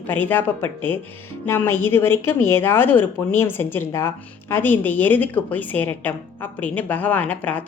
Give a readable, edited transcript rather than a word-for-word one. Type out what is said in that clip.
பரிதாபப்பட்டு, நம்ம இது வரைக்கும் ஏதாவது ஒரு புண்ணியம் செஞ்சிருந்தா அது இந்த எருதுக்கு போய் சேரட்டும் அப்படின்னு பகவானை பிரார்த்தனை.